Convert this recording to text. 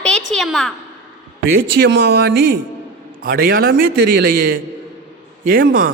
பேச்சியம்மா. பேச்சியம்மாவா நீ? அடையாளமே தெரியலையே. ஏம்மா?